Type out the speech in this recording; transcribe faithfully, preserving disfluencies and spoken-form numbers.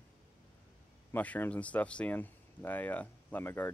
Mushrooms and stuff seeing. I uh, let my guard.